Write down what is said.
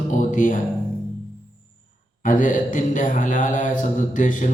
ഓതിയാൽ അദ്ദേഹത്തിന്റെ ഹലാലായ സദുദ്ദേശങ്ങൾ.